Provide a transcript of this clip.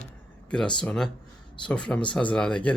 Biraz sonra soframız hazır hale gelir.